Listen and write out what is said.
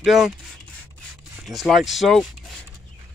There. Just like soap.